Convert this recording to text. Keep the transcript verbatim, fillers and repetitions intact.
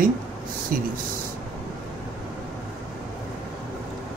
Series.